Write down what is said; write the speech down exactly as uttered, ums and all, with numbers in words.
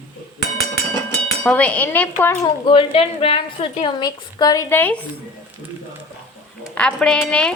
હવે એને પણ હું ગોલ્ડન બ્રાઉન સુધી મિક્સ કરી દઈશ. આપણે એને.